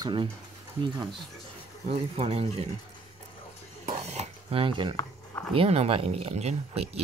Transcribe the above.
Something. Me and Thomas. We're looking for an engine. An engine. We don't know about any engine. Wait,